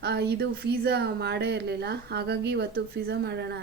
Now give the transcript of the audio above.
ಇದು ಪಿಜ್ಜಾ ಮಾಡೇ ಇರಲಿಲ್ಲ, ಹಾಗಾಗಿ ಇವತ್ತು ಪಿಜ್ಜಾ ಮಾಡೋಣ.